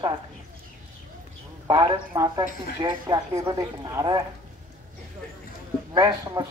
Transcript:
साथ भारत माता की जय क्या केवल एक नारा है? मैं समझ।